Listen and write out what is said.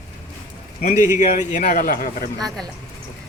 ಮುಂದೆ ಹೀಗೆ ಏನಾಗಲ್ಲ ಹಾಗಾದ್ರೆ ಮೇಡಮ್? ಆಗಲ್ಲ.